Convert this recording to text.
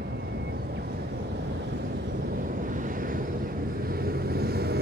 (no speech)